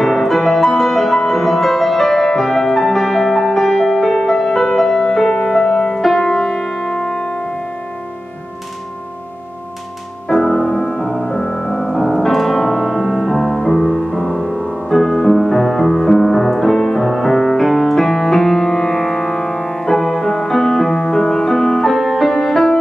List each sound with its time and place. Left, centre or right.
0.0 s music: centre; by 7.3 s left
10.2 s music: centre